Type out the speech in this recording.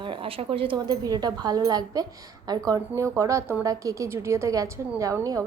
আর আশা করছি তোমাদের ভিডিওটা ভালো লাগবে, আর কন্টিনিউ করো। আর তোমরা কে কে জুডিওতে গেছো যাওনি।